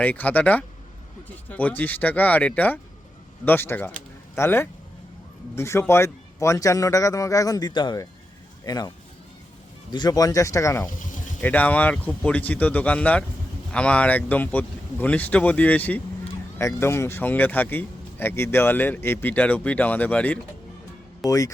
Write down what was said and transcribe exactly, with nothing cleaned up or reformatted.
এই খাতাটা পঁচিশ টাকা, আর এটা দশ টাকা, তাহলে দুশো পঞ্চান্ন টাকা তোমাকে এখন দিতে হবে। এ নাও, দুশো পঞ্চাশ টাকা নাও। এটা আমার খুব পরিচিত দোকানদার, আমার একদম ঘনিষ্ঠ প্রতিবেশী, একদম সঙ্গে থাকি, একই দেওয়ালের এ পিঠ আর ও পিঠ আমাদের বাড়ির। ওই।